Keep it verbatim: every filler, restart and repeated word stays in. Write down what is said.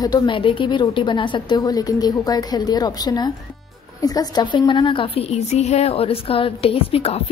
तो मैदे की भी रोटी बना सकते हो, लेकिन गेहूं का एक हेल्दियर ऑप्शन है। इसका स्टफिंग बनाना काफ़ी इजी है और इसका टेस्ट भी काफ़ी।